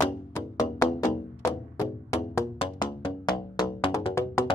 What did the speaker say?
(no speech)